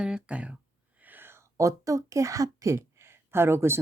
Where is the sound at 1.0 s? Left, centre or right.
Right.